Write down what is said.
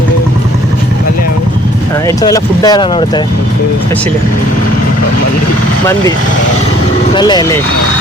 നല്ലതാണ്. ഏറ്റവും നല്ല ഫുഡ് ഏതാണ് അവിടുത്തെ സ്പെഷ്യൽ? മന്തി. മന്തി നല്ലതല്ലേ?